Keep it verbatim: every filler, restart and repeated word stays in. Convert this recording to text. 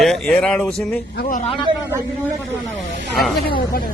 ఏ- ఏ రాడు ఊసింది? ఆ.